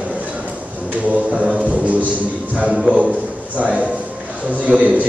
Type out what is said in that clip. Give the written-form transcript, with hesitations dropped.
很多大家投入的心力，才能够在算是有点。